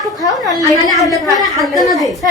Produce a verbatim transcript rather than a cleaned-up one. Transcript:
খাও, নাহলে আর নাহলে অর্ধেক খাবে, অর্ধেক না দে।